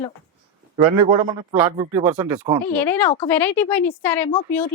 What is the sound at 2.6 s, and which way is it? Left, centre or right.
Speech, centre.